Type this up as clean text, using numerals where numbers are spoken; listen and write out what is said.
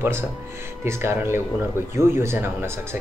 पर्छ। त्यस कारणले उनीहरूको यो योजना हुन सक्छ।